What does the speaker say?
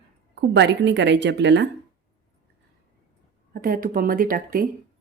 खूप बारीक नाही करायची आपल्याला. आता ह्या तुपामध्ये टाकते.